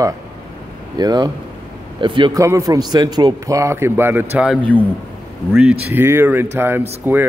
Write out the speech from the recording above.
You know, if you're coming from Central Park and by the time you reach here in Times Square,